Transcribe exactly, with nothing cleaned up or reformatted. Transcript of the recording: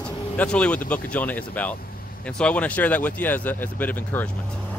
That's really what the book of Jonah is about. And so I want to share that with you as a, as a bit of encouragement.